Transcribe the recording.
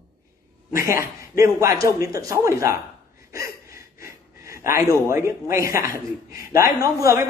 Mẹ, đêm hôm qua trông đến tận 6-7 giờ. Idol ấy điếc mẹ gì. Đấy, nó vừa mới.